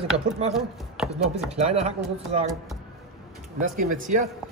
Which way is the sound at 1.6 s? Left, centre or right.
Right.